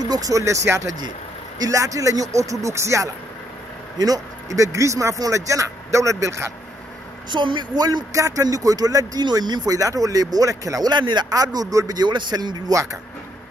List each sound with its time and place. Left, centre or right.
0.0 s speech: right
4.0 s speech: right
7.2 s a woman's voice: right
8.1 s speech: right
10.9 s a man's voice: right